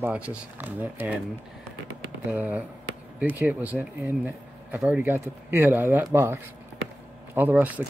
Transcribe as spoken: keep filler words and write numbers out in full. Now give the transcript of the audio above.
Boxes, and the, and the big hit was in, in. I've already got the hit out of that box. All the rest of the